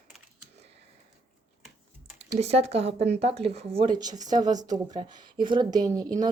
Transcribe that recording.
Десятка пентаклів говорить, що все у вас добре і в родині, і на